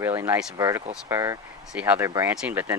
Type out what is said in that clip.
Really nice vertical spur. See how they're branching, but then